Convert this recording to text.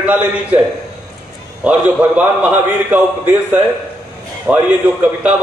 प्रेरणा लेनी चाहिए। और जो भगवान महावीर का उपदेश है और ये जो कविता।